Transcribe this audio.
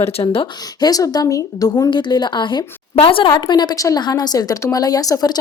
सफरचंद हे सुद्धा मी धुवून घेतलेलं आहे. बाळ जर 8 महिन्यापेक्षा लहान असेल तर तुम्हाला या सफरचंद.